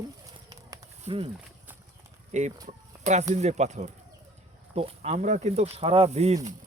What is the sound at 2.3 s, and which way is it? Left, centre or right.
Speech, right.